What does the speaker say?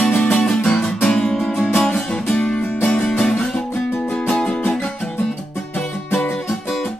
(no speech)